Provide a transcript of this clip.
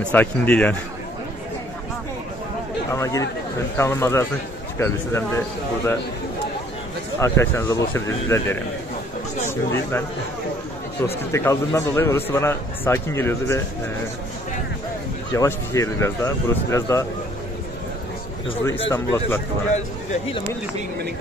Sakin değil yani. Ama gelip hem Kanlı manzarasını çıkabilirsiniz hem de burada arkadaşlarınızla buluşabileceğiniz güzel bir yer yani. Şimdi ben Roskilde'de kaldığımdan dolayı orası bana sakin geliyordu ve yavaş bir şehirdi biraz daha. Burası biraz daha hızlı, İstanbul'u hatırlattı bana.